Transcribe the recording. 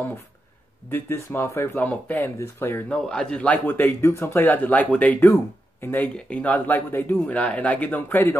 This is my favorite. I'm a fan of this player. No, I just like what they do. Some players, I just like what they do, and they, you know, I just like what they do, and I give them credit.